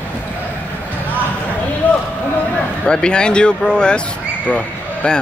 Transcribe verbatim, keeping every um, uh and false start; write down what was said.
Right behind you, bro, S. Bro. Bam.